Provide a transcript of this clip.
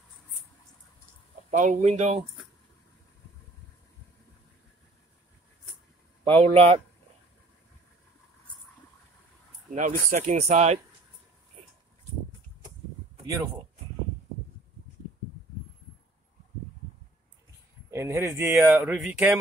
A power window, power lock. Now let's check inside. Beautiful. And here is the review camera.